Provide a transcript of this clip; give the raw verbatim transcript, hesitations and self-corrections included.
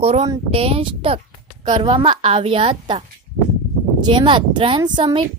Corona test કરવામાં આવ્યા હતા, જેમાં ત્રણ શ્રમિક.